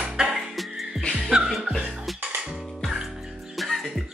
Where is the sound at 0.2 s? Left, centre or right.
Right.